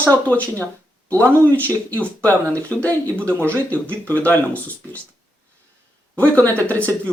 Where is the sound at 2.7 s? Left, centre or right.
Centre.